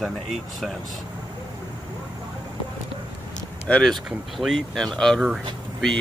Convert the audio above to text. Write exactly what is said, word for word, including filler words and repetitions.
and eight cents. That is complete and utter B.